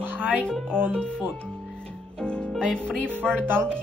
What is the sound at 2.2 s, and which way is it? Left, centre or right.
Music, left.